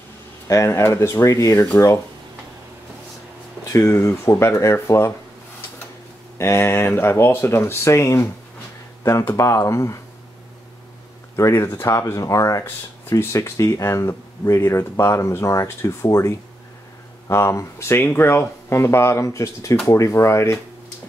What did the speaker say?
And added this radiator grill for better airflow. And I've also done the same down at the bottom. The radiator at the top is an RX 360 and the radiator at the bottom is an RX 240. Same grill on the bottom, just the 240 variety.